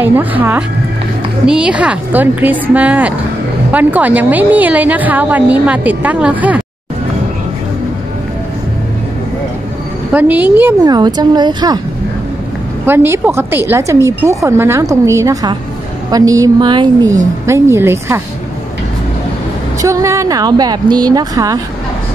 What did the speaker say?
นะคะ นี่ค่ะต้นคริสต์มาส วันก่อนยังไม่มีเลยนะคะวันนี้มาติดตั้งแล้วค่ะ วันนี้เงียบเหงาจังเลยค่ะ วันนี้ปกติแล้วจะมีผู้คนมานั่งตรงนี้นะคะ วันนี้ไม่มีเลยค่ะ ช่วงหน้าหนาวแบบนี้นะคะ